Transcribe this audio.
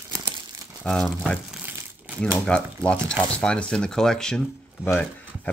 I've, you know, got lots of Topps Finest in the collection, but have